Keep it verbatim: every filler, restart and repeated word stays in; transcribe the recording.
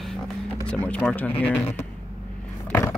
Somewhere it's marked on here. Yeah.